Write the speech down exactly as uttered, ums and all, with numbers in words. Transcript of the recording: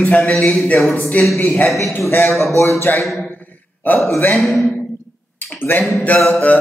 Family, they would still be happy to have a boy child. Uh, when when the uh,